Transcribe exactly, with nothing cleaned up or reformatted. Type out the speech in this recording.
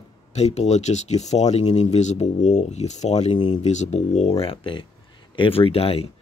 People are just, you're fighting an invisible war. You're fighting an invisible war out there every day.